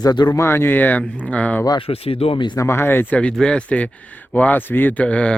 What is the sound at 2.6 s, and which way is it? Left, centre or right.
Speech, left.